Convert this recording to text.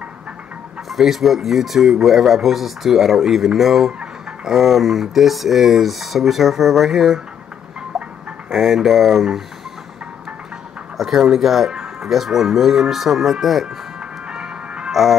Facebook, YouTube, wherever I post this to, I don't even know. This is Subway Surfer right here. And I currently got, I guess, 1 million or something like that.